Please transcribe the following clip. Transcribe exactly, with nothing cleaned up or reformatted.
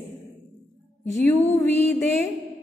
You, we, they.